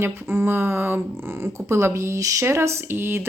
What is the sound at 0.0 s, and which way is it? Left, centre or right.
Speech, right.